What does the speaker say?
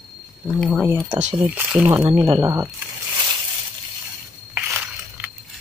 Nanguha yata sila. Kinuha na nila lahat.